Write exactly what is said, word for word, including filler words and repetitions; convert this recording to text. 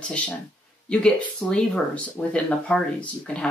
You get flavors within the parties. You can have